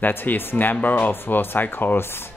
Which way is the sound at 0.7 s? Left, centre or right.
Left.